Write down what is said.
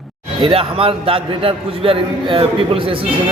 এটা আমার the greater Cooch Behar people's অ্যাসোসিয়েশনের।